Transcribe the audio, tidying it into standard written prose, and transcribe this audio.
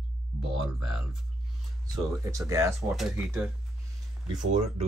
Ball valve. So it's a gas water heater. Before